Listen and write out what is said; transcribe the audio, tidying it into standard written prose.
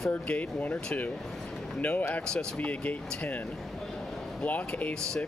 Preferred gate 1 or 2, no access via gate 10, block A6.